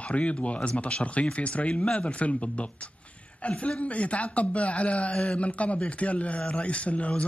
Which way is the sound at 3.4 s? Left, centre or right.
Left.